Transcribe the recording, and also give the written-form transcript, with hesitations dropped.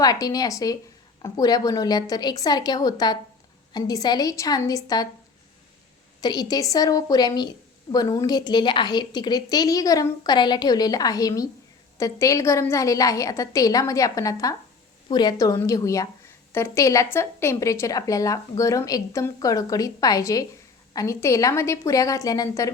वाटीने असे पुऱ्या बनवल्या तर एकसारख्या होतात आणि दिसायलाही छान दिसतात. तर इथे सर्व पुऱ्या मी बनवून घेतलेल्या आहेत. तिकडे तेलही गरम करायला ठेवलेलं आहे मी. तर तेल गरम झालेलं आहे. आता तेलामध्ये आपण आता पुऱ्या तळून घेऊया. तर तेलाचं टेम्परेचर आपल्याला गरम एकदम कडकडीत पाहिजे आणि तेलामध्ये पुऱ्या घातल्यानंतर.